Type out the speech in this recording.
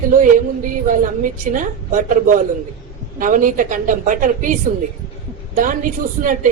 ఏముంది? వాళ్ళ అమ్మిచ్చిన butter ball ఉంది, నవనీత కండం బటర్ పీస్ ఉంది. దాన్ని చూస్తున్నట్టు.